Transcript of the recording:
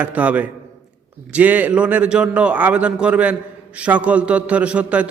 রাখতে হবে। যে লোনের জন্য আবেদন করবেন সকল তথ্যের সত্যায়িত।